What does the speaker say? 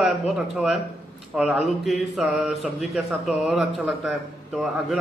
बहुत अच्छा हुआ है और आलू की सब्जी के साथ तो और अच्छा लगता है। तो अगर।